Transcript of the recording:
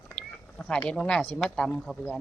เอาค่ะ เดี๋ยวนกนาสิมาตำข้าวเบือ